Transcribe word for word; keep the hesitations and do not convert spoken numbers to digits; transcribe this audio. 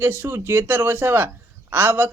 કે શું ચૈતર વસાવા આ વખતે?